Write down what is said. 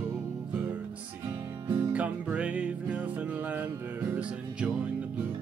Over the sea. Come brave Newfoundlanders and join the blue.